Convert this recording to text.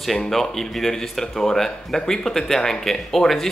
Il videoregistratore. Da qui potete anche o registrare.